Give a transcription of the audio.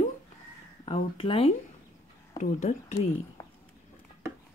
Outline to the tree.